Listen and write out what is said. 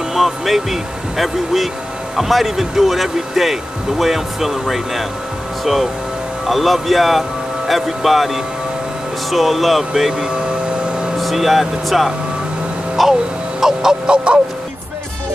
A month, maybe every week. I might even do it every day, the way I'm feeling right now. So I love y'all, everybody. It's all love, baby. See y'all at the top. Oh, oh, oh, oh, oh.